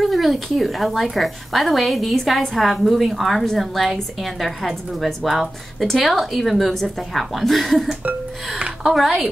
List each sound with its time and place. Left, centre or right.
0.0 s a woman's voice: centre